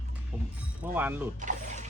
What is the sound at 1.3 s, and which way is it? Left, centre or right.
Mechanisms, centre.